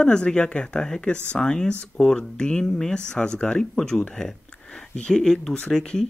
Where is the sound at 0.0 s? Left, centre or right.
Centre.